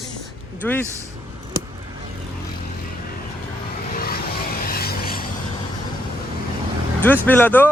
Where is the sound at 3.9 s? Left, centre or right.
Left.